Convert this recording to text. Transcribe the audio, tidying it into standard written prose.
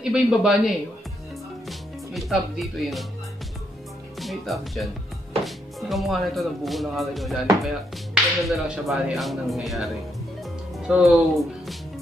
Iba yung baba niya eh. May tab dito yun. May tab dyan. Yung kamukha na ito, nabuo na kagad yung ilalim. Kaya ganyan na lang siya bali ang nangyayari. So,